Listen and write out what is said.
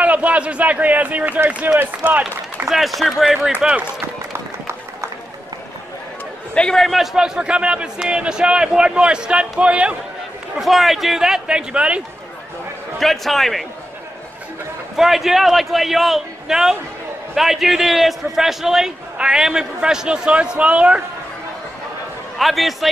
Of applause for Zachary as he returns to his spot, because that's true bravery, folks. Thank you very much, folks, for coming up and seeing the show. I have one more stunt for you. Before I do that, thank you, buddy. Good timing. Before I do that, I'd like to let you all know that I do do this professionally. I am a professional sword swallower. Obviously,